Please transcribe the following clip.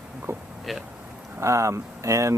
Cool. Yeah. And